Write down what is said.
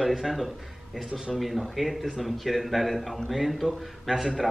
Visualizando, estos son bien ojetes, no me quieren dar el aumento, me hacen trabajar.